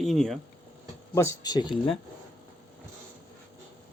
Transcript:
İniyor. Basit bir şekilde.